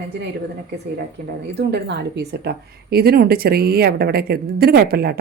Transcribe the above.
15-ന് 20-നൊക്കെ സെയിലാക്കിയിട്ടുണ്ടായിരുന്നു. ഇതുണ്ട് ഒരു 4 പീസ് കേട്ടോ. ഇതിനുണ്ട് ചെറിയ അവിടെ ഇവിടെയൊക്കെ. ഇതിന് കുഴപ്പമില്ല കേട്ടോ.